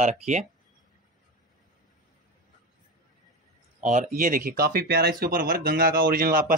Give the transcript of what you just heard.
रखी है। और ये देखिए काफी प्यारा इसके ऊपर वर्क, गंगा का ओरिजिनल आपका।